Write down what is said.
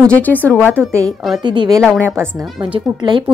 पूजेची सुरुवात होते ती दिवे लावण्यापासनं. म्हणजे कुठल्याही